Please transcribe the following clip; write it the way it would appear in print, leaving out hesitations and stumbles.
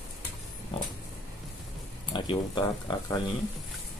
Ó. Aqui eu vou botar a calhinha.